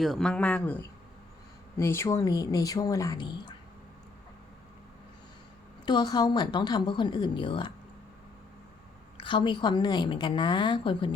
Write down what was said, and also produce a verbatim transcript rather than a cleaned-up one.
ยอะมาก ๆ เลย ในช่วงนี้ในช่วงเวลานี้ ตัวเขาเหมือนต้องทำเพื่อคนอื่นเยอะอะเขามีความเหนื่อยเหมือนกันนะ คนคน